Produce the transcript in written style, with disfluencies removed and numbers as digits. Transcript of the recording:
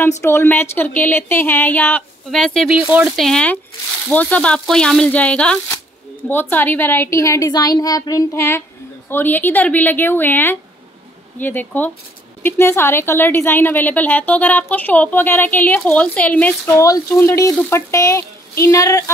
हम stall match करके लेते हैं या वैसे भी ओढ़ते हैं, वो सब आपको यहाँ मिल जाएगा। बहुत सारी वैरायटी है, डिज़ाइन है, प्रिंट है, और ये इधर भी लगे हुए हैं। ये देखो कितने सारे colour design available है। तो अगर आपको शॉप वगैरह के लिए होलसेल में स्टोल, चुंदड़ी, दुपट्टे, इनर।